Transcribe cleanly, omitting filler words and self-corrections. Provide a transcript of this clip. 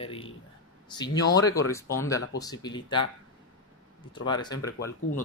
Il Signore corrisponde alla possibilità di trovare sempre qualcuno.